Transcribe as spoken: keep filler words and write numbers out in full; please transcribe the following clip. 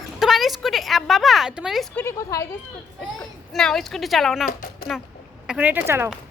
তোমার স্কুটি বাবা, তোমার স্কুটি কোথায়? নাও স্কুটি চালাও, নাও নাও, এখন এটা চালাও।